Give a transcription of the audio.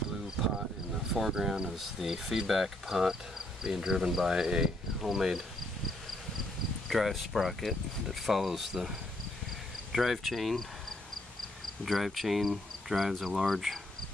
Blue pot in the foreground is the feedback pot being driven by a homemade drive sprocket that follows the drive chain. The drive chain drives a large